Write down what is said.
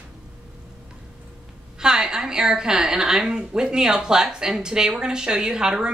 Hi, I'm Erica and I'm with NeoPlex, and today we're going to show you how to